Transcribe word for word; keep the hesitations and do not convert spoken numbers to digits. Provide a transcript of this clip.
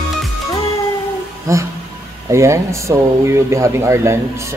Ah, ayan, so we will be having our lunch.